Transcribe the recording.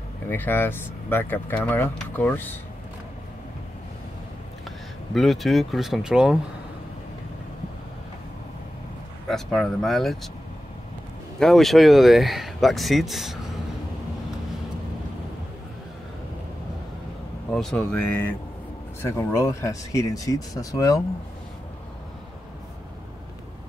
And it has backup camera, of course. Bluetooth, cruise control. That's part of the mileage. Now we show you the back seats. Also, the second row has heated seats as well.